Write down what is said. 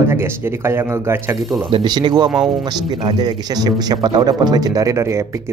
Guys, jadi kayak ngegacha gitu loh. Dan di sini gua mau nge-spin aja ya guys ya, siapa tahu dapat legendary dari epic.